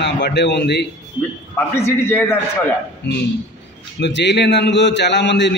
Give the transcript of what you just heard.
Birthday ఉంది. Publicity చేయదలుచుకోలే. నువ్వు చేయలేననుకో చాలామంది.